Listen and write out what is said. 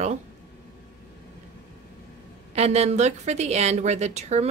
And then look for the end where the